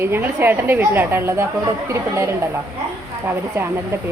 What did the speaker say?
ഞങ്ങൾ ചേട്ടന്റെ വീട്ടിലാട്ടോ ഉള്ളത്. അപ്പോൾ ഇവിടെ ഒത്തിരി പിള്ളേരുണ്ടല്ലോ. അപ്പോൾ അവർ ചാനലിന്റെ.